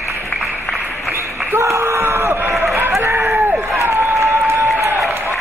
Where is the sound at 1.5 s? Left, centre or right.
Right.